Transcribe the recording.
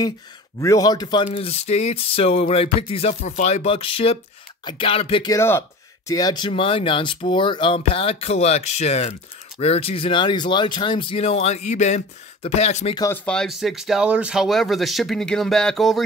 Real hard to find in the States. So when I pick these up for $5 shipped, I gotta pick it up to add to my non-sport pack collection. Rarities and oddities. A lot of times, you know, on eBay, the packs may cost $5, $6. However, the shipping to get them back over